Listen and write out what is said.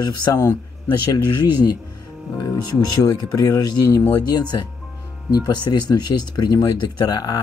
Даже в самом начале жизни у человека при рождении младенца непосредственное участие принимают доктора.